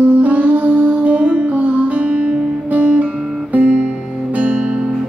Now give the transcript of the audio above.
돌아올까?